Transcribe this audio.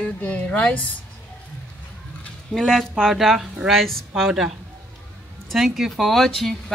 The rice, millet powder, rice powder. Thank you for watching.